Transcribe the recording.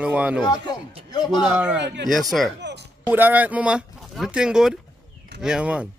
I want to know. Good, all right. Yes, sir. Good, all right, mama. Everything good? Yeah, man.